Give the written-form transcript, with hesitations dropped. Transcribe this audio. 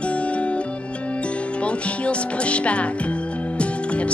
Both heels push back. Hips.